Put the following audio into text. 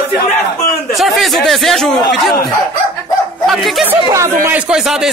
O senhor fez o desejo, o pedido? Ah, por que que esse brado mais coisado?